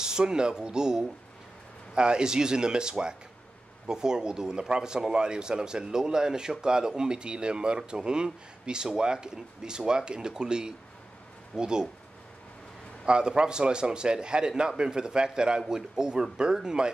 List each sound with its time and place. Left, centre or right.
0.0 s speech: centre
13.0 s a man's voice: right